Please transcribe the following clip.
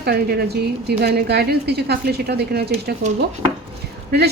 Current energy, ডিভাইনের guidance কিছু থাকলে সেটাও দেখে নেওয়ার চেষ্টা করবো।